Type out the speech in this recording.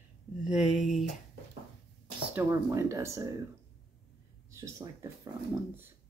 The storm window, so it's just like the front ones.